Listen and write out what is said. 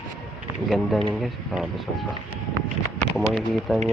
Ang ganda niyan guys, grabe sobra. Kung makikita niyo.